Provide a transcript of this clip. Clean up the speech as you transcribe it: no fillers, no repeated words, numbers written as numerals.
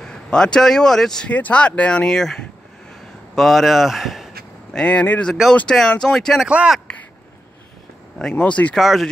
Well, I tell you what, it's hot down here. But, man, it is a ghost town. It's only 10 o'clock. I think most of these cars are